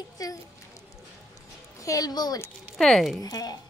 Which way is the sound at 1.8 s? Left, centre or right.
Left.